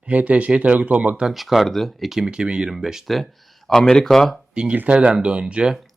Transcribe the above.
HTŞ'yi terör örgütü olmaktan çıkardı Ekim 2025'te. Amerika İngiltere'den de önce.